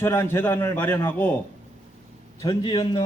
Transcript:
철한 재단을 마련하고 전지전능.